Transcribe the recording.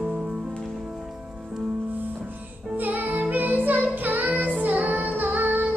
There is a castle.